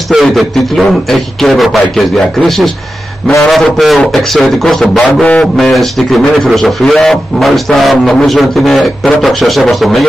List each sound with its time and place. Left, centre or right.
0.1 s a man's voice: centre
4.9 s a sound: centre
5.6 s a man's voice: centre